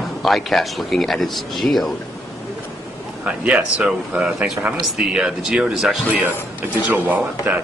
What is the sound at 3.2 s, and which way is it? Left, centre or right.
Speech, centre.